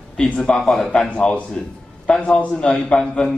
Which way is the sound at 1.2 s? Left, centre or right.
Centre.